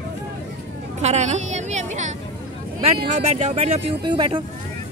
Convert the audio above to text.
खा रहा है ना? बैठ जाओ बैठ जाओ बैठ जाओ, पीहू पीहू बैठो।